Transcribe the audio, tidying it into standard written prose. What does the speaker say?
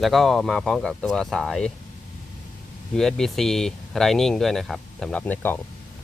แล้วก็มาพร้อมกับตัวสาย USB-C Lightning ด้วยนะครับสำหรับในกล่อง